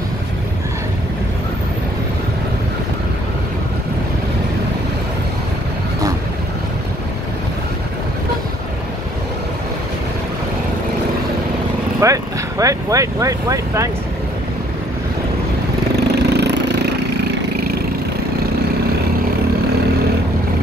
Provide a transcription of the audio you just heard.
Wait, wait, wait, wait, wait, thanks.